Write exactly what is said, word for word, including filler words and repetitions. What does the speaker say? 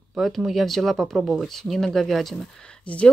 Поэтому я взяла попробовать Нина Говядина. Сделала.